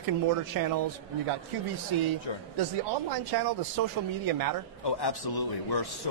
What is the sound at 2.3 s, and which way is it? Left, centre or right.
Speech, left.